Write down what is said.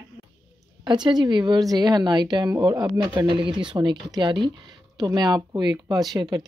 अच्छा जी व्यूअर्स, ये है नाइट टाइम और अब मैं करने लगी थी सोने की तैयारी। तो मैं आपको एक बात शेयर करती।